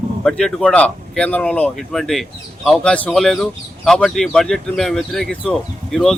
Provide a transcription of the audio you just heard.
Budget కూడా కేంద్రంలో ఎటువంటి అవకాశం ఇవ్వలేదు. కాబట్టి బడ్జెట్ను మేము వ్యతిరేకిస్తూ ఈరోజు.